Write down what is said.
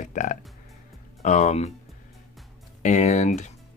Like that. And